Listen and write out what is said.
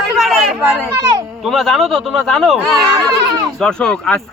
তোমরা জানো তো? তোমরা জানো? দর্শক, আজ।